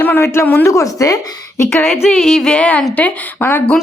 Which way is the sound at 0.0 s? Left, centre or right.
Left.